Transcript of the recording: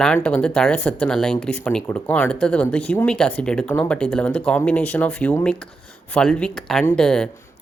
பிளான்ட்டை வந்து தழை சத்து நல்லா இன்க்ரீஸ் பண்ணி கொடுக்கும். அடுத்தது வந்து ஹியூமிக் ஆசிட் எடுக்கணும். பட் இதில் வந்து combination of humic, fulvic and